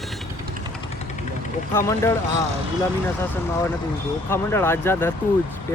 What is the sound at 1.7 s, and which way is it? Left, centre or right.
Speech, centre.